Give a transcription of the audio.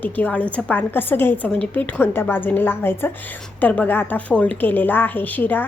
की आळूचं पान कसं घ्यायचं, म्हणजे पीठ कोणत्या बाजूने लावायचं. तर बघा, आता फोल्ड केलेला आहे शिरा.